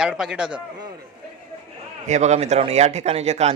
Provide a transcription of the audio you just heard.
ಎರಡು ಪಾಕೆಟ್ ಅದು. हे बघा मित्रांनो, या ठिकाणी जे कांदे.